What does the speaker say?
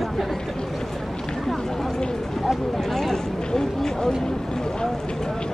A-B-O-U-B-L.